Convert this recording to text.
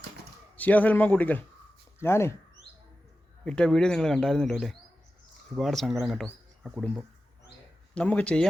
ഷിയാ സൽമാൻ കൂട്ടിക്കൽ, ഞാനേ ഇട്ട വീഡിയോ നിങ്ങൾ കണ്ടായിരുന്നല്ലോ അല്ലേ? ഒരുപാട് സങ്കടം കേട്ടോ ആ കുടുംബം. നമുക്ക് ചെയ്യാൻ.